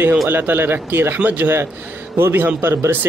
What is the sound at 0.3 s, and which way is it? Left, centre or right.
A man's voice, right.